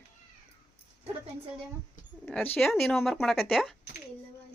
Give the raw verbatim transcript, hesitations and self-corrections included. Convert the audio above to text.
ಅರ್ಷಿಯಾ, ನೀನು ಹೋಮ್ವರ್ಕ್ ಮಾಡಕತ್ಯಾ?